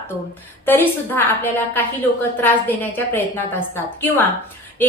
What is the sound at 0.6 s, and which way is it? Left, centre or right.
A woman's voice, centre.